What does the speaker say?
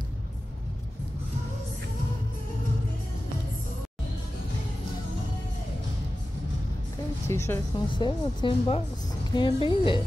Okay, t-shirts on sale, 10 bucks. Can't beat it.